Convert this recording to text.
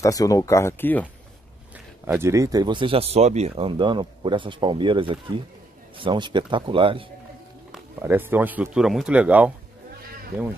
Estacionou o carro aqui, ó, à direita, e você já sobe andando por essas palmeiras aqui. São espetaculares. Parece ter uma estrutura muito legal. Tem uns